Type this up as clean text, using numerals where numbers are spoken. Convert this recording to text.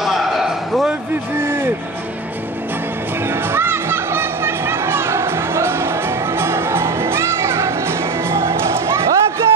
Oi, Vivi!